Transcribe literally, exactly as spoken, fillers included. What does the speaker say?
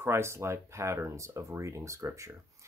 Christ-like patterns of reading Scripture.